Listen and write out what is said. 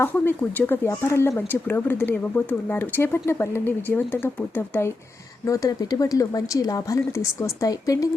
రాహు మీకు ఉద్యోగ వ్యాపారాల్లో మంచి పురోభివృద్ధిని ఇవ్వబోతూ ఉన్నారు. చేపట్టిన పనులన్నీ విజయవంతంగా పూర్తవుతాయి. నూతన పెట్టుబడులు మంచి లాభాలను తీసుకొస్తాయి. పెండింగ్.